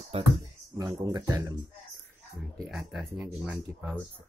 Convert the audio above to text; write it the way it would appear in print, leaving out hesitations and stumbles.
Melengkung ke dalam. Nah, di atasnya cuman dibaut.